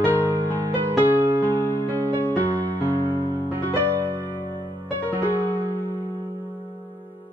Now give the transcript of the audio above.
(no speech)